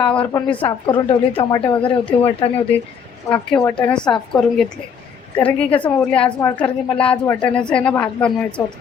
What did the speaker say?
Flower पण मी साफ करून ठेवली, टमाटे वगैरे होते, वाटाणे होते, अख्खे वाटाणे साफ करून घेतले. कारण की कसं बोलले आज मला, कारण की मला आज वाटाण्याचा आहे ना भात बनवायचा होता.